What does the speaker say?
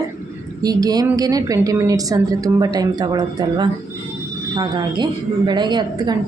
ಈ ಗೇಮ್ಗೆ 20 ಮಿನಿಟ್ಸ್ ಅಂದರೆ ತುಂಬ ಟೈಮ್ ತಗೊಳುತ್ತಲ್ವ? ಹಾಗಾಗಿ ಬೆಳಗ್ಗೆ 10 ಗಂಟೆ.